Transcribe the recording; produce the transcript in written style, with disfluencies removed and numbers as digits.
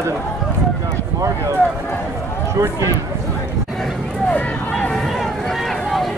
Josh Camargo. Short gain.